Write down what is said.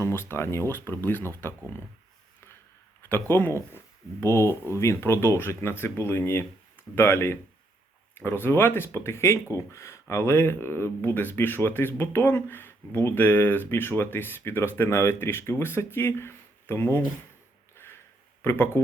Стані, ось приблизно в такому. В такому, бо він продовжить на цибулині далі розвиватись потихеньку, але буде збільшуватись бутон, буде збільшуватись, підросте навіть трішки в висоті, тому при пакуванні.